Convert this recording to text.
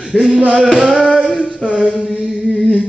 In my life, I need.